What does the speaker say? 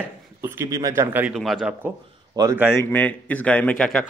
उसकी भी मैं जानकारी दूंगा आज आपको। और गाय में, इस गाय में क्या क्या।